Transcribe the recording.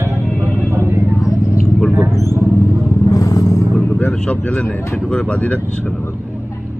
ফুলকপি, ফুলকপি আরে সব ঢেলে নে, একটু করে বাদিয়ে রাখছিস কেন?